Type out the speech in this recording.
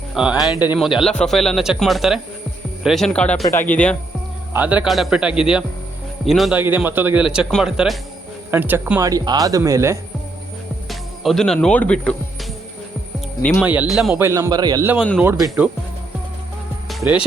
And ನಿಮ್ಮ ಒಂದು ಎಲ್ಲ ಪ್ರೊಫೈಲನ್ನು ಚೆಕ್ ಮಾಡ್ತಾರೆ. Ration card update ಆಗಿದೆಯಾ, ಆಧಾರ್ ಕಾರ್ಡ್ ಅಪ್ಡೇಟ್ ಆಗಿದೆಯಾ, ಇನ್ನೊಂದಾಗಿದೆ, ಮತ್ತೊಂದಾಗಿದೆ, ಎಲ್ಲ ಚೆಕ್ ಮಾಡ್ತಾರೆ. ಆ್ಯಂಡ್ ಚೆಕ್ ಮಾಡಿ ಆದಮೇಲೆ ಅದನ್ನು ನೋಡಿಬಿಟ್ಟು, ನಿಮ್ಮ ಎಲ್ಲ ಮೊಬೈಲ್ ನಂಬರ್ ಎಲ್ಲವನ್ನು ನೋಡಿಬಿಟ್ಟು ರೇಷನ್.